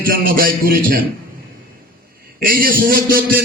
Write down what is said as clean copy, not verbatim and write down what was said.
জন্য ব্যয় করেছেন। এই যে সুবোধ দত্তের।